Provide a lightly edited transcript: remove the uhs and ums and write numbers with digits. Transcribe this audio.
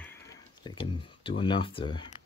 They can do enough to